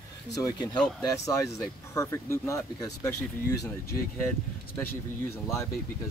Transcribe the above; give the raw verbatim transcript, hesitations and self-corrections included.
So it can help. That size is a perfect loop knot, because especially if you're using a jig head, especially if you're using live bait, because